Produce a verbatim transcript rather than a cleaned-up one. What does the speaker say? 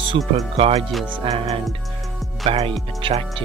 Super gorgeous and very attractive.